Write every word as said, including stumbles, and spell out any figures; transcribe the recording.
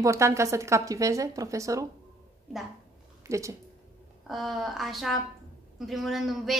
Important ca să te captiveze profesorul? Da. De ce? Uh, așa, în primul rând, înveți.